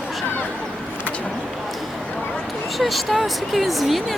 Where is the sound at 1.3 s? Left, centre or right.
Centre.